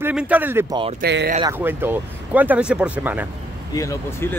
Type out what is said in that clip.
Implementar el deporte a la juventud. ¿Cuántas veces por semana? Y en lo posible.